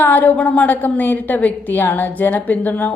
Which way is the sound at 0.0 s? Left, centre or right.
Left.